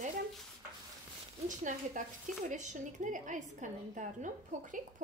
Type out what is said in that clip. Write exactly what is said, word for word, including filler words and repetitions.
Ինչն է հետաքրքիր, որ այս շնիկները այսքան են դառնում, փոքրիկ։